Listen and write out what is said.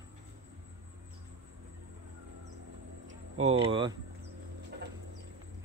Ôi.